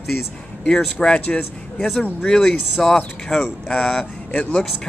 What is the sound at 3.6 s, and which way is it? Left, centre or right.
Speech, centre.